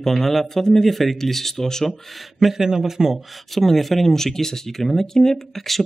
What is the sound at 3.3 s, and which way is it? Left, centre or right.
Speech, centre.